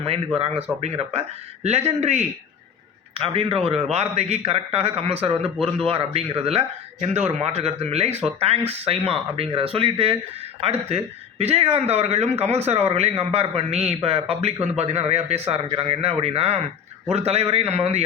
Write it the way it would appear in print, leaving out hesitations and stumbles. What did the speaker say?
மைண்டுக்கு வராங்க. ஸோ அப்படிங்கிறப்ப லெஜெண்டரி அப்படின்ற ஒரு வார்த்தைக்கு கரெக்டாக கமல் சார் வந்து பொருந்துவார் அப்படிங்கிறதுல எந்த ஒரு மாற்று கருத்தும் இல்லை. ஸோ thanks SIMA அப்படிங்கிறத சொல்லிட்டு, அடுத்து விஜயகாந்த் அவர்களும் கமல் சார் அவர்களையும் கம்பேர் பண்ணி இப்போ பப்ளிக் வந்து பார்த்தீங்கன்னா நிறையா பேச ஆரம்பிக்கிறாங்க. என்ன அப்படின்னா, ஒரு தலைவரை நம்ம வந்து